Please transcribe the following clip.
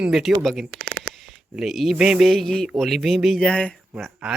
બેઠી હો બાકી. એટલે ઈ ભેં બેહી ગઈ, ઓલી ભેં બેહી જાય, પણ આ.